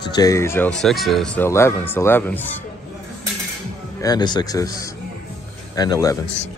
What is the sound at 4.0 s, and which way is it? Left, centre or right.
Speech, centre.